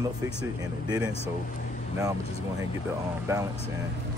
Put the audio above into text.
Fix it, and it didn't. So now I'm just going ahead and get the balance and